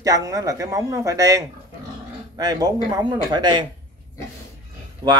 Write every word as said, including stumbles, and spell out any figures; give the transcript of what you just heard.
Chân nó là cái móng nó phải đen. Đây bốn cái móng nó là phải đen. Và.